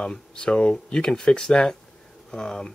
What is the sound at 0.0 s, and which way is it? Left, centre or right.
Speech, centre.